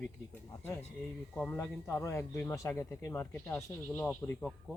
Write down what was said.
বিক্রি করি। হ্যাঁ, এই কমলা কিন্তু আরো 1-2 মাস আগে থেকে মার্কেটে আসে, ওগুলো অপরিপক্ক।